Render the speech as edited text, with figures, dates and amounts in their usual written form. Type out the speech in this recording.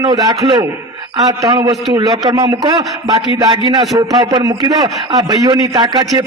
દાખલો, આ ત્રણ વસ્તુ લોકરમાં મૂકો, બાકી દાગીના સોફા ઉપર મૂકી દો. આ ભાઈઓની તાકાત છે.